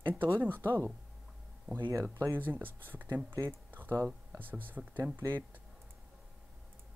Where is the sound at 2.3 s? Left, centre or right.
Right.